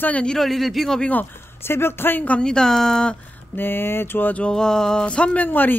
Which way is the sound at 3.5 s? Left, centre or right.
Left.